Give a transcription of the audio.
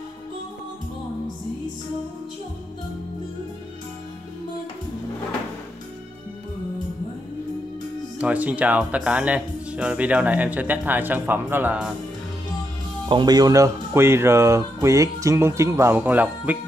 Rồi, xin chào tất cả anh em. Video này em sẽ test hai sản phẩm, đó là con Pioneer QRQX949 và một con lọc VIC.